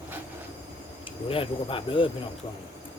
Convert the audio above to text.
ดูแลสุขภาพเด้อพี่น้องช่วงนี้